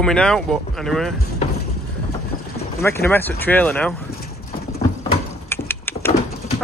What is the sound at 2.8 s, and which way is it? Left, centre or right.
Speech, centre.